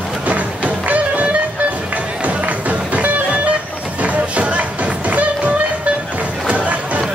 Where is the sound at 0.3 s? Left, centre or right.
Right.